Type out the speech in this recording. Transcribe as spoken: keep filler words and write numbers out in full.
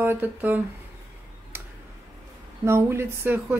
Этот, на улице хоть.